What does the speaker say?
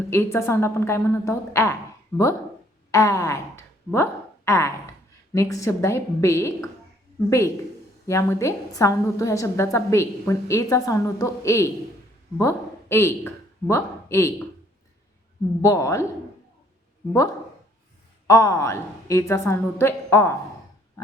एचा साऊंड आपण काय म्हणत आहोत? ॲ, ब ॲट, ब ॲट. नेक्स्ट शब्द आहे बेक, बेक. यामध्ये साऊंड होतो ह्या शब्दाचा बेक, पण एचा साऊंड होतो ए, ब एक, ब एक. बॉल, ब ऑल. एचा साऊंड होतोय ऑ.